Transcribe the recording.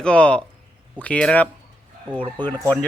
ก็โอเคนะครับ โอ้ปืนคอนเยอะ